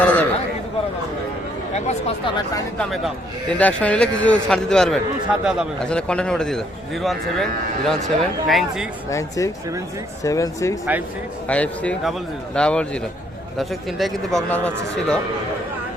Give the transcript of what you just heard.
করা যাবে। হ্যাঁ, কিছু করা যাবে ভাই। একবার সস্তা ভাই, পানির দামে দাম। তিনটা একসঙ্গে নিলে কিছু ছাড় দিতে পারবেন? ছাড় দেওয়া যাবে। আচ্ছা, কন্ট্যাক্ট নাম্বারটা দিয়ে দাও। 017 017 96 96 76 76 56 56 00। 00। দর্শক, তিনটাই কিন্তু বকনার বাচ্চা ছিল।